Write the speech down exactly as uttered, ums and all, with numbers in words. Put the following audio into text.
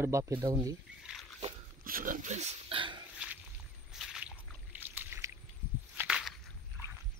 బాగా పెద్దగా ఉంది చూడండి ఫ్రెండ్స్.